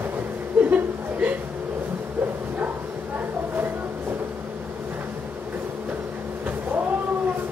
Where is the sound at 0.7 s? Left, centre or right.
Right.